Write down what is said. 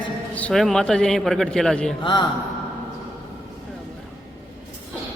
સ્વયં માતાજી અહીં પ્રગટ થયેલા છે. હા.